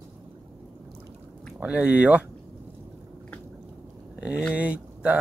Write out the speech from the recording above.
Olha aí, ó. Eita.